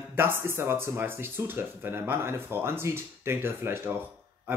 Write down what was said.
Das ist aber zumeist nicht zutreffend. Wenn ein Mann eine Frau ansieht, denkt er vielleicht auch